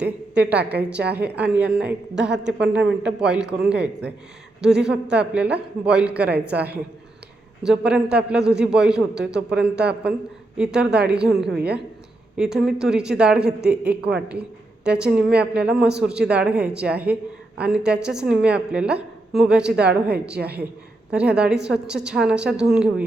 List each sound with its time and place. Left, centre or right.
0.0 s a woman's voice: centre
10.6 s a woman's voice: centre
20.3 s a woman's voice: right
21.1 s a woman's voice: centre